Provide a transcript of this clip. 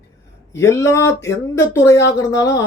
எந்த துறையாக இருந்தாலும்.